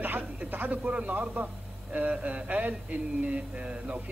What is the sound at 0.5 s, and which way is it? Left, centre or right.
A man's voice, right.